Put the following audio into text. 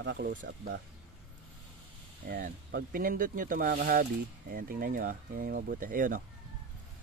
Naka-close up ba? Ayan. Pag pinindot nyo ito mga kahabi, ayan, tingnan nyo ah. Tingnan nyo mabuti. Ayun oh.